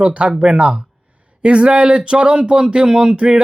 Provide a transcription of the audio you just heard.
থাকবে না। ইসরায়েলের চরমপন্থী মন্ত্রীরা।